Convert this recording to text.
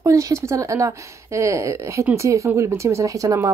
حيت مثلا أنا حيت انت كنقول لبنتي مثلا حيت أنا.